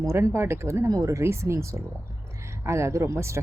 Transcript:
முரண்பாடுக்கு வந்து நம்ம ஒரு ரீசனிங் சொல்லுவோம். அதாவது ரொம்ப ஸ்ட்ரெஸ்.